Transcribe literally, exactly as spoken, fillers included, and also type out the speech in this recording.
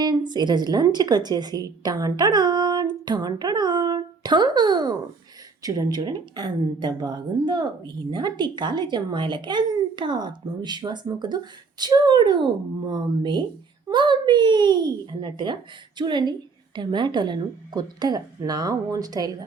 Friends, ఈరోజు లంచ్కి వచ్చేసి టాన్ టడాన్ టాన్ టడాన్ టాన్. చూడండి చూడండి ఎంత బాగుందో. ఈనాటి కాలేజ్ అమ్మాయిలకి ఎంత ఆత్మవిశ్వాసం ఒకదో చూడు మమ్మీ మమ్మీ అన్నట్టుగా. చూడండి, టమాటోలను కొత్తగా నా ఓన్ స్టైల్గా.